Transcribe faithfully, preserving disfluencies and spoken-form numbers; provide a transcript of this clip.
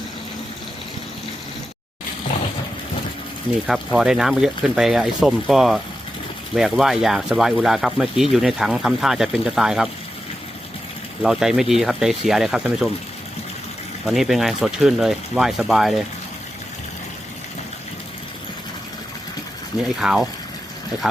นี่ครับพอได้น้ำเยอะขึ้นไปไอ้ส้มก็ แหวกว่ายอย่างสบายอุราครับเมื่อกี้อยู่ในถังทำท่าจะเป็นจะตายครับ เราใจไม่ดีครับใจเสียเลยครับท่านผู้ชม ตอนนี้เป็นไงสดชื่นเลยว่ายสบายเลย นี่ไอ้ขาว ไอ้ขาว